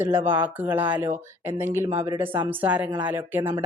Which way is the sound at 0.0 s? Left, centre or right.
Centre.